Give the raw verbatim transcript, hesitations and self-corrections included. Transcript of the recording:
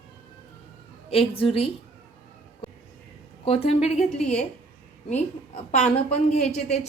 एक जुडी कोथिंबीर घेतली आहे मी, पानं पण घ्यायचे ते.